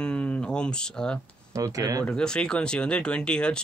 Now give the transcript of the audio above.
Ohms. Okay. போட்டிருக்கு. Frequency வந்து 20 hertz.